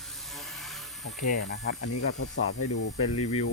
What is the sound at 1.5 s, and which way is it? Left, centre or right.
Speech, left.